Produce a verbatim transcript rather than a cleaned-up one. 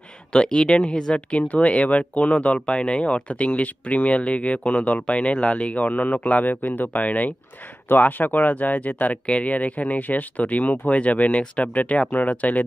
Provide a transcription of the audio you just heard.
তো Eden Hazard কিন্তু এবার কোনো দল পায় নাই, অর্থাৎ ইংলিশ প্রিমিয়ার লিগে কোনো দল পায় নাই, লা লিগে অন্যান্য ক্লাবেও কিন্তু পায় নাই। তো আশা করা যায় যে তার ক্যারিয়ার এখানেই শেষ। তো রিমুভ হয়ে যাবে নেক্সট আপডেটে। আপনারা চাইলে।